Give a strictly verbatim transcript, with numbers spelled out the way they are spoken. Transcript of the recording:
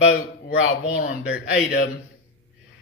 Boat where I want them. There's eight of them.